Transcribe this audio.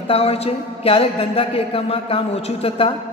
હોય છે. ક્યારેક ધંધાકીય એકમમાં કામ ઓછું થતાં.